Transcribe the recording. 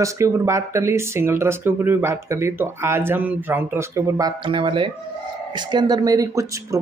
Truss के ऊपर बात कर ली, सिंगल ट्रस के ऊपर भी बात कर ली, तो आज हम राउंड ट्रस के ऊपर बात करने वाले हैं। इसके अंदर मेरी कुछ।